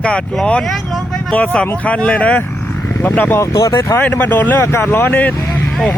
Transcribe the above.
ากาศร้อน ตัวสำคัญเลยนะ ลำดับออกตัวท้ายๆนี่มาโดนเรื่องอากาศร้อนนี่โอ้โห